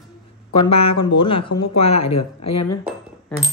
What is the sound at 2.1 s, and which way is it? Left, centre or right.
Speech, left.